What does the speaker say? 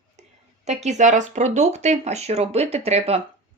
Такі зараз продукти, а що робити, треба.